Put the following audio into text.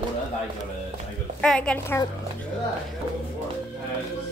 Alright, I gotta count.